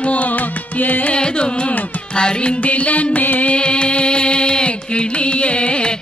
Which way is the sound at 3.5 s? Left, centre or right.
Left.